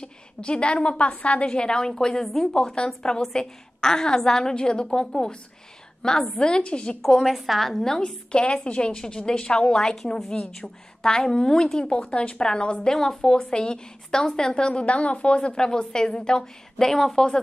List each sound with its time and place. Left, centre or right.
0.0 s a woman's voice: centre
7.0 s a woman's voice: centre